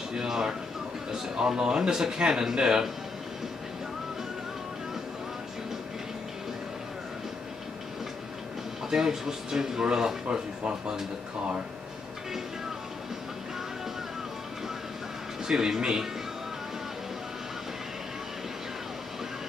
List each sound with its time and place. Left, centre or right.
0.1 s speech: right
8.9 s speech: centre
15.4 s speech: centre